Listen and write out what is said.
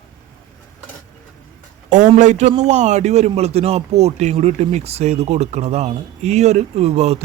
Omelette ഒന്ന് വാടി വരുമ്പോഴത്തേനും ആ പോട്ടിയും കൂടി ഇട്ട് മിക്സ് ചെയ്ത് കൊടുക്കുന്നതാണ് ഈ ഒരു വിഭവത്തിൽ.